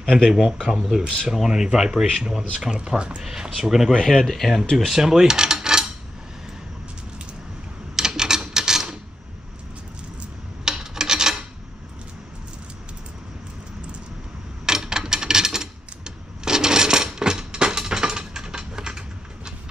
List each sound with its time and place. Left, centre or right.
0.0 s speech: centre
0.3 s speech: centre
4.1 s speech: centre
4.7 s cutlery: centre
7.9 s a sound: centre
10.6 s rub: centre
14.7 s a sound: centre